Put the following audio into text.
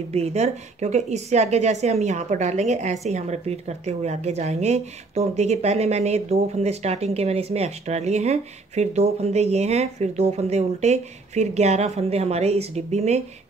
डिब्बी इधर, क्योंकि इससे आगे जैसे हम यहाँ पर डालेंगे ऐसे ही हम रिपीट करते हुए आगे जाएंगे। तो देखिए पहले मैंने दो फंदे स्टार्टिंग के मैंने इसमें एक्स्ट्रा लिए हैं, फिर दो फंदे ये हैं, फिर दो फंदे उल्टे, फिर 11 फंदे हमारे इस डिब्बी में।